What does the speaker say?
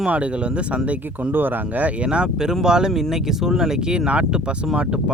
மாடுகள் வந்து சந்தைக்கு கொண்டு வராங்க. ஏன்னா பெரும்பாலும் இன்னைக்கு சூழ்நிலைக்கு நாட்டு பசுமாட்டு.